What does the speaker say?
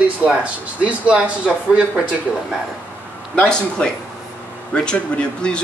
These glasses. These glasses are free of particulate matter. Nice and clean. Richard, would you please